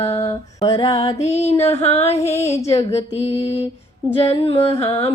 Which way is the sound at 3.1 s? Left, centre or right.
Left.